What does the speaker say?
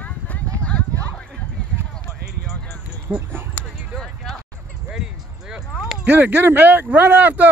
Get it, get him, Eric. Run after.